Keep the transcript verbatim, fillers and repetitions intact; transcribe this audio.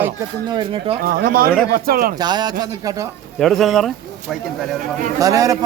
വൈക്കത്തുനിന്ന് വരുന്നിട്ടോ. പച്ചവെള്ളമാണ്. ചായ നിൽക്കട്ടോ. എവിടെ സ്ഥലം പറഞ്ഞു? തലയോലപ്പ.